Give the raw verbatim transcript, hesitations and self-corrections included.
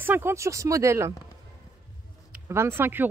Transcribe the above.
cinquante sur ce modèle. vingt-cinq euros.